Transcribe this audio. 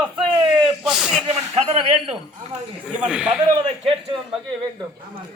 பசு பசு என்று இவன் கதற வேண்டும். இவன் கதறுவதை கேட்டு இவன் மகிழ வேண்டும்.